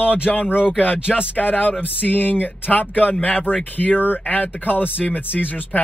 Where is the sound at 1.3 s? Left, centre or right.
Left.